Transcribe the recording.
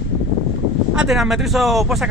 Άντε να μετρήσω πόσα.